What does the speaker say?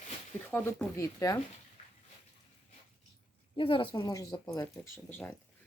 Підходу повітря. Я зараз вам можу запалити, якщо бажаєте.